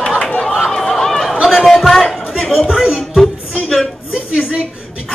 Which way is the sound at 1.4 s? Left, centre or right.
Centre.